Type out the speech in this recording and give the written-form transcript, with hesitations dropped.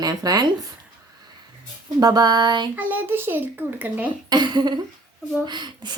Friends, bye. അല്ല, ഇത് ശരിക്കും കൊടുക്കണ്ടേ? അപ്പോൾ.